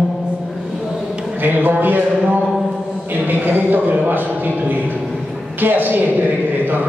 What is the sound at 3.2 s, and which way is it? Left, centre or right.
A man's voice, right.